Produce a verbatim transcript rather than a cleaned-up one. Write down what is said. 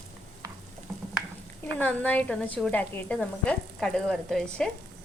ഇനി നന്നായിട്ടൊന്ന് ചൂടാക്കിയിട്ട് നമുക്ക് കടുക് വറുത്തൊഴിച്ച്.